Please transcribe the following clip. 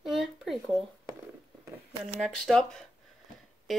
Yeah, pretty cool. Then next up